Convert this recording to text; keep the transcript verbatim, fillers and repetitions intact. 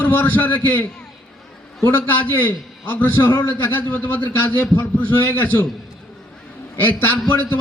ভরসা রেখে কোনো কাজে অগ্রসর হলে দেখা যাবে তোমাদের কাজে ফলপ্রসূ হয়ে গেছো। এই তারপরে তোমার।